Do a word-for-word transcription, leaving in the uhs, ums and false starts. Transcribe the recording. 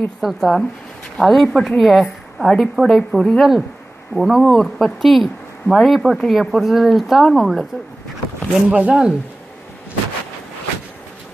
ஈர்த்தல் தான். அதை பற்றிய அடிப்படை புரிதல் உணவு உற்பத்தி மழை பற்றிய புரிதலில்தான் உள்ளது என்பதால்.